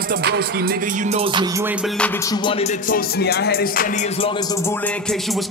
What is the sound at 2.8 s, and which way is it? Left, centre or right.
Music, left.